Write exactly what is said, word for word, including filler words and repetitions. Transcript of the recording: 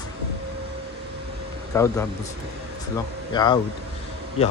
تعاود هبط لا يعاود.